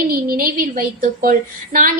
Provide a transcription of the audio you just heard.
நீ நினைவில் வைத்துக்கொள். நான்.